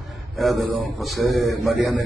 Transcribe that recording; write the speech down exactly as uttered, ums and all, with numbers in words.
Era de don José María.